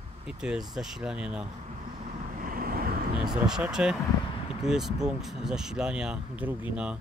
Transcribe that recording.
I tu jest zasilanie na zraszacze. I tu jest punkt zasilania drugi na